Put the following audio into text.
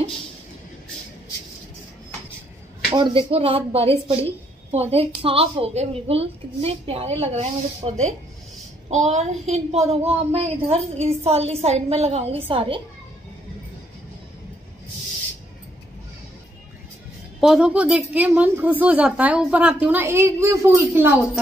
और देखो रात बारिश पड़ी, पौधे साफ हो गए बिल्कुल, कितने प्यारे लग रहे हैं मेरे पौधे। और इन पौधों को अब मैं इधर इस वाली साइड में लगाऊंगी सारे। पौधों को देख के मन खुश हो जाता है। ऊपर आती हूँ ना, एक भी फूल खिला होता।